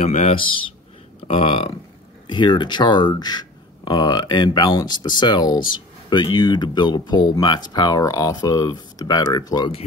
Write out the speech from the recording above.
BMS here to charge and balance the cells, but you to be able to pull max power off of the battery plug.